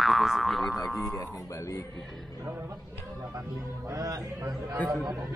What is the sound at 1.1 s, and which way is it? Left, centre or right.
Speech, left.